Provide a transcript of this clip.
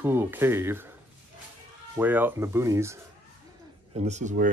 Cool cave way out in the boonies, and this is where